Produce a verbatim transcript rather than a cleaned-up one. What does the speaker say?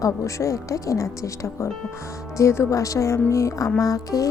অবশ্যই একটা কেনার চেষ্টা করব। যেহেতু বাসায় আমি আমাকে।